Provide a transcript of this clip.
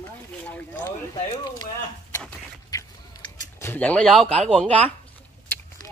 Rồi nó tiểu luôn mẹ. Dẫn nó vô cả cái quần ra.